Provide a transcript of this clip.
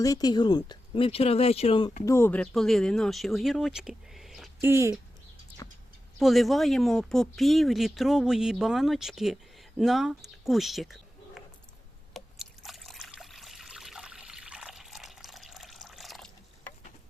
Литий ґрунт. Ми вчора вечором добре полили наші огірочки і поливаємо по пів літрової баночки на кущик.